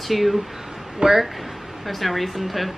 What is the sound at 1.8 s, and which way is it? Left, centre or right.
Speech, centre.